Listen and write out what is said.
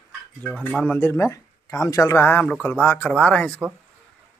जो हनुमान मंदिर में काम चल रहा है, हम लोग करवा रहे हैं इसको।